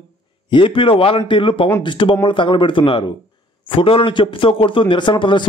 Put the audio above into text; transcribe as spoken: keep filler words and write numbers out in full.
ఏపీలో వాలంటీర్లు పవన్ దిష్టిబొమ్మలు తగలబెడుతున్నారు. ఫోటోలను చెప్పుతో కొడుతూ నిరసన ప్రదర్శన.